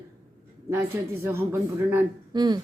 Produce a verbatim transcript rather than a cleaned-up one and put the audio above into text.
나 저디서 한번 부르는. 응.